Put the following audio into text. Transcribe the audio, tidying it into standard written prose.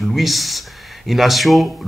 Luiz Inácio.